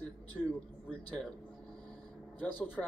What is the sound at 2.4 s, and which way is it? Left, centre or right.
Speech, left.